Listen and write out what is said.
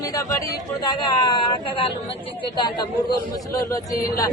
మీద పడి ఇప్పుడు దాకా అక్కగాళ్ళు మంచి చెడ్డ అంత బుడుగోలు ముసలోళ్ళు వచ్చి ఇలా.